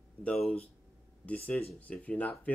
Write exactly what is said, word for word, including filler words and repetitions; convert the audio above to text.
those decisions. If you're not feeling